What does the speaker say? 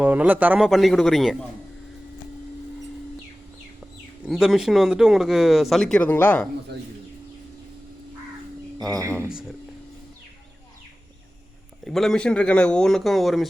நல்லா தரமாக பண்ணி கொடுக்குறீங்க. இந்த மிஷின் வந்துட்டு உங்களுக்கு சலிக்கிறதுங்களா? ஆமாம், சலிக்கிறது. ஆ ஆ சரி. இவ்வளோ மிஷின் இருக்கானே, ஒவ்வொன்றுக்கும் ஒரு மிஷின்.